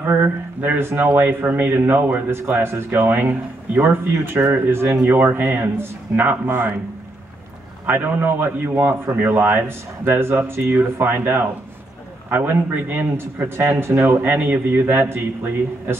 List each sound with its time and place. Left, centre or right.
0.0 s a sound: right
1.1 s a man's voice: right
2.3 s a man's voice: right
7.8 s a man's voice: right